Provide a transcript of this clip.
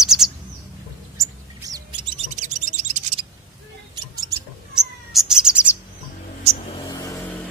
(no speech)